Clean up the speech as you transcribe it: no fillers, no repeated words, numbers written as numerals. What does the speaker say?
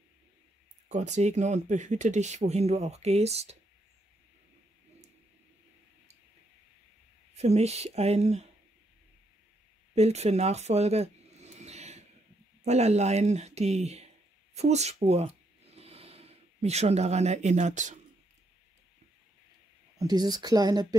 Gott segne und behüte dich, wohin du auch gehst. Für mich ein Bild für Nachfolge, weil allein die Fußspur mich schon daran erinnert. Und dieses kleine Bild.